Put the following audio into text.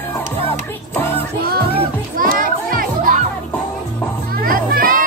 와, 진짜.